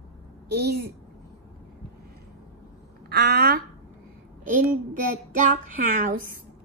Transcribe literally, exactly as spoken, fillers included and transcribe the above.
Is are in the dog house.